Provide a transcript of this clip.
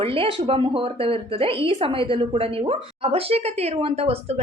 ಒಳ್ಳೆಯ ಶುಭ ಮುಹೂರ್ತವಿರ್ತದೆ. ಈ ಸಮಯದಲ್ಲೂ ಕೂಡ ನೀವು ಅವಶ್ಯಕತೆ ಇರುವಂಥ ವಸ್ತುಗಳ.